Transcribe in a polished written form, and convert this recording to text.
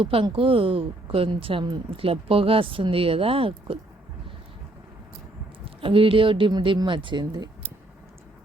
ధూపంకు కొంచెం ఇట్లా పొగ వస్తుంది కదా, video dim dim వచ్చింది.